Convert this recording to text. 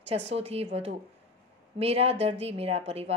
600થી વધુ મેરા દર્દી મેરા પરિવાર.